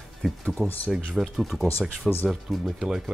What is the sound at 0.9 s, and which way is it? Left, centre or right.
Speech, centre.